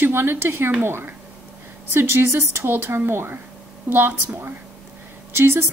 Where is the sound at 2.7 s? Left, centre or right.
Right.